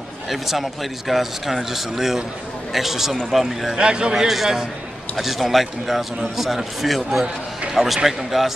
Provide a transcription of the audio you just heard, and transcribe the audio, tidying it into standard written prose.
Every time I play these guys, it's kind of just a little extra something about me that I just don't like them guys on the other side of the field, but I respect them guys.